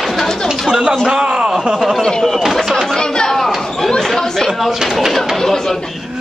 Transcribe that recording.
不能让他。不小心的，我不小心。